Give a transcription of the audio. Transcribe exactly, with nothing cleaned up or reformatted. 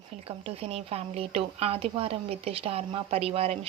Welcome to Cine Family two. ఆదివారం with star మా పరివారం.